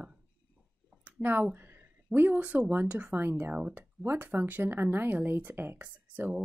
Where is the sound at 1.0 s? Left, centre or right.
Right.